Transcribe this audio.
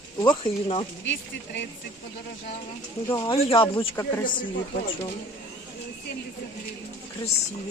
Лохина. 230 подорожала. Да, и яблочко красивые почем. 70 гривень. Красиві.